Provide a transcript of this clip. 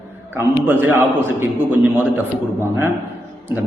Compulsory opposite டீமுக்கு கொஞ்சமாவது tough கொடுப்பாங்க. இந்த.